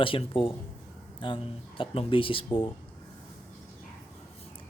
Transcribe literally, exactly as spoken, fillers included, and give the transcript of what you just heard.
Orasyon po ng tatlong beses po.